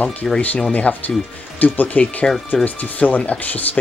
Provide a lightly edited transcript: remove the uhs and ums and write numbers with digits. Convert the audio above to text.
Monkey Race, you know, when they have to duplicate characters to fill in extra space.